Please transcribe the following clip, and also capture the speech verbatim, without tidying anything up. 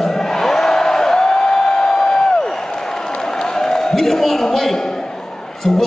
We didn't want to wait, so we'll.